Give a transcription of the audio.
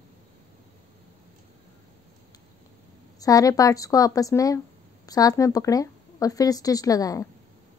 सारे पार्ट्स को आपस में साथ में पकड़ें और फिर स्टिच लगाएं।